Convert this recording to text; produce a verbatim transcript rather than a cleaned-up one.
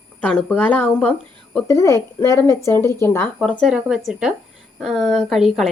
തണുപ്പ് കാലമാകുമ്പം ഒത്തിരി നേരം വെച്ചോണ്ടിരിക്കണ്ട, കുറച്ച് നേരമൊക്കെ വെച്ചിട്ട് കഴുകി കളയാം.